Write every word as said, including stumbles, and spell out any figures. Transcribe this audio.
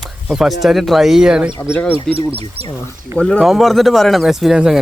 First ആയിട്ട് try ചെയ്യാണ്. അവരെ കഴുത്തിട്ട് കൊടുക്കും. നോമ്പ് തുറന്നിട്ട് പറയണം എക്സ്പീരിയൻസ് എങ്ങനെ.